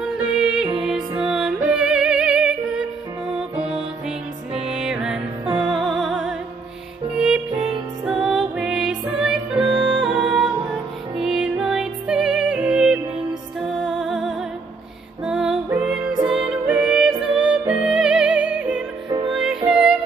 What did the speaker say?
Is the maker of all things near and far. He paints the wayside flower, he lights the evening star. The winds and waves obey him, my